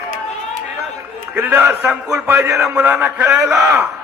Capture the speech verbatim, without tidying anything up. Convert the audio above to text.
क्रीडा संकुल पाहिजे ना मुलांना खेळायला.